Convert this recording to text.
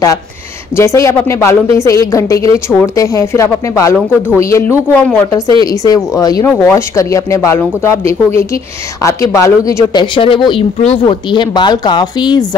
जैसे ही आप अपने बालों पे इसे 1 घंटे के लिए छोड़ते हैं, फिर आप अपने बालों को धोइए, Luke warm water से इसे वॉश करिए अपने बालों को, तो आप देखोगे कि आपके बालों की जो टेक्सचर है वो इम्प्रूव होती है, बाल काफ़ी।